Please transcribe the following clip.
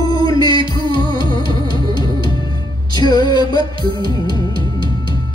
Ni ku chơmơtưng.